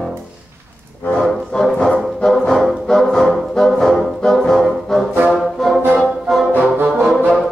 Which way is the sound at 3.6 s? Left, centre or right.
Centre.